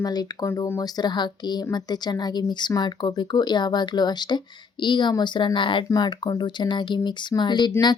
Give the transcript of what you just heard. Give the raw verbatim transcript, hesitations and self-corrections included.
ಇಟ್ಕೊಂಡು ಮೊಸರು ಹಾಕಿ ಮತ್ತೆ ಚೆನ್ನಾಗಿ ಮಿಕ್ಸ್ ಮಾಡ್ಕೋಬೇಕು ಯಾವಾಗಲೂ ಅಷ್ಟೇ. ಈಗ ಮೊಸರನ್ನ ಆ್ಯಡ್ ಮಾಡಿಕೊಂಡು ಚೆನ್ನಾಗಿ ಮಿಕ್ಸ್ ಮಾಡಿ ಲಿಡ್ನ.